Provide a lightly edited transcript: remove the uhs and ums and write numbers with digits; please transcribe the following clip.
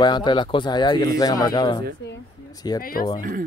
Vayan a traer las cosas allá y que nos traigan para acá, va. Sí. Cierto, va.